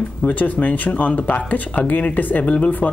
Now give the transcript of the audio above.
which is mentioned on the package. Again, it is available for